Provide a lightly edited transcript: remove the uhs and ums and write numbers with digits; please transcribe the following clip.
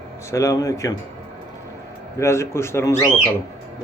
Selamünaleyküm. Birazcık kuşlarımıza bakalım.